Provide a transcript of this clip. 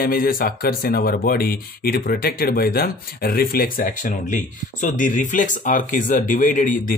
Damages occurs in our body, it is protected by the reflex action only. So the reflex arc is divided. The